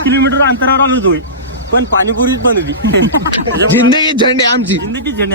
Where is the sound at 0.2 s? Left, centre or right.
Right.